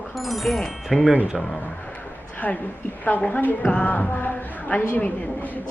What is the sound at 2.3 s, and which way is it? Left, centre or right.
A woman's voice, left.